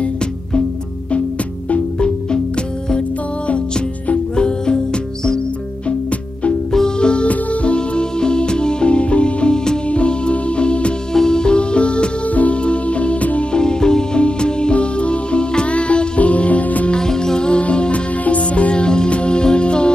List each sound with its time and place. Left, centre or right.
0.0 s music: left
2.0 s music: left
4.1 s music: left
7.0 s music: left
13.5 s music: centre; by 16.9 s left
16.9 s music: centre